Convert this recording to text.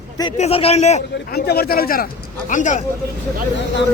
ते सर काय म्हणले? आमच्या वरच्याला विचारा आमच्या.